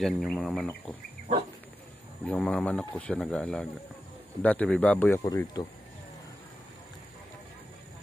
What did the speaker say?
Yan yung mga manok ko. Yung mga manok ko siya nag-aalaga. Dati may baboy ako rito.